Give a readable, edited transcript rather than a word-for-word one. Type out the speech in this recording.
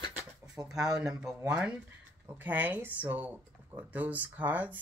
For pile number one. Okay, so I've got those cards.